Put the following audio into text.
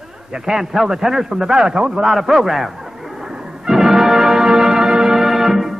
You can't tell the tenors from the baritones without a program.